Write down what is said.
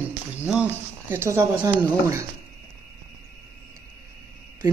Pues no, esto está pasando ahora.